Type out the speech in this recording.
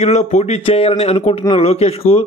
పోటీ చేయాలని అనుకుంటున్న లోకేష్ కు